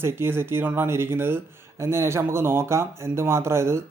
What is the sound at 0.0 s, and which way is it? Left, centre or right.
Speech, right.